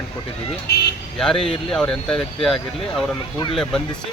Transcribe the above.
ಕೊಟ್ಟಿದ್ದೀವಿ. ಯಾರೇ ಇರಲಿ, ಅವ್ರು ಎಂಥ ವ್ಯಕ್ತಿ ಆಗಿರಲಿ, ಅವರನ್ನು ಕೂಡಲೇ ಬಂಧಿಸಿ.